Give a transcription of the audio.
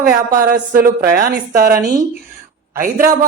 వ్యాపారస్తులు ప్రయాణిస్తారని, హైదరాబాద్.